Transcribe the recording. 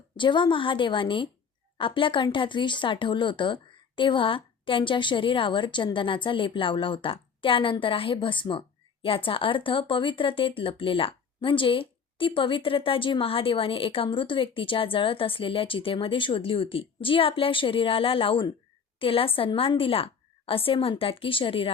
जेव्हा महादेवाने आपल्या कंठात विष साठवलं होतं तेव्हा त्यांच्या शरीरावर चंदनाचा लेप लावला होता. त्यानंतर आहे भस्म. याचा अर्थ पवित्रतेत लपलेला, म्हणजे ती पवित्रता जी महादेवाने एका मृत व्यक्तीच्या जळत असलेल्या चितेमध्ये शोधली होती, जी आपल्या शरीराला लावून त्याला सन्मान दिला. असे म्हणतात की शरीरा.